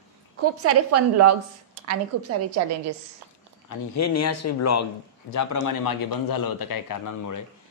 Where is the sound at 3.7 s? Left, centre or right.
Left.